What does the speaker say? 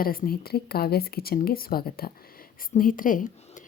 ಸ್ನೇಹಿತರೆ, ಕಾವ್ಯಾಸ್ ಕಿಚನ್ಗೆ ಸ್ವಾಗತ. ಸ್ನೇಹಿತರೆ.